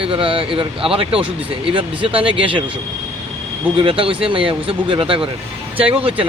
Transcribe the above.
এবার আবার একটা ওষুধ দিছে, এবার দিছে তাই না গ্যাসের ওষুধ। বুকে ব্যথা কইছে, মাইয়া কইছে বুকের ব্যথা করে, চেকও করছে না।